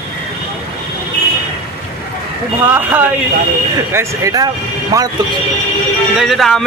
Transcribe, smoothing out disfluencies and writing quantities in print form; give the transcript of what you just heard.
ভাই গাইস, এটা মারাত্মক ছিল। গাইস, এটা।